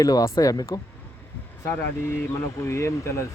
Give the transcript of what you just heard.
వస్తాయా మీకు? సార్, అది మనకు ఏం తెలియదు.